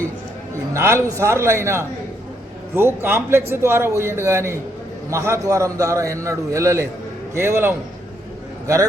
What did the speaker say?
ఈ 4 సార్లు అయినా క్యూ కాంప్లెక్స్ ద్వారా పోయిండు కానీ మహాద్వారం ద్వారా ఎన్నడూ వెళ్ళలేదు. కేవలం గరుడ.